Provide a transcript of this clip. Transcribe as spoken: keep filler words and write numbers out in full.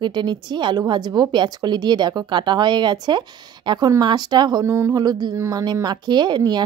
কেটে নিচ্ছি, আলু ভাজবো পেঁয়াজকলি দিয়ে। দেখো কাটা হয়ে গেছে। এখন মাছটা নুন হলুদ মানে মাখিয়ে নিয়ে।